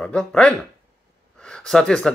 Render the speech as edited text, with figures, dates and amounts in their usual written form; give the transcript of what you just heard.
Правильно? Соответственно,